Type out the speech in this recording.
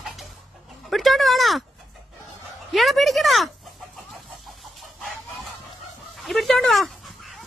പിടിച്ചോണ്ട് വാടാ. ഇയാളെ പിടിക്കടാ, നീ പിടിച്ചോണ്ട് വാ.